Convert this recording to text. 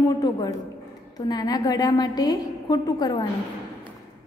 મોટો ઘડો. તો નાના ઘડા માટે ખોટું કરવાનું.